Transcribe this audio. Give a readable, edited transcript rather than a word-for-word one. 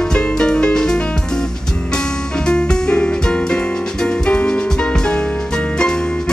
(no speech)